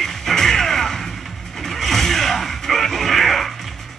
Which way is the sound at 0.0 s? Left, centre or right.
Centre.